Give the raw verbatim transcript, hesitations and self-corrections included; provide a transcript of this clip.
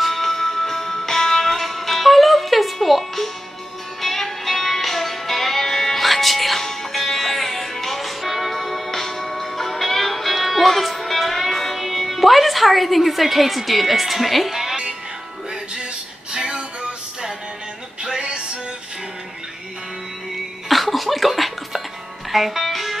I love this one. I'm actually like, what the f- Why does Harry think it's okay to do this to me? We're just two ghosts standing in the place of you and me. Oh my god, I love it. Okay.